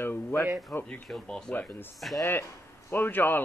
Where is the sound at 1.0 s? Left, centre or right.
Centre.